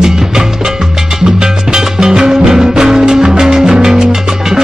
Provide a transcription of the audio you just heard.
(no speech)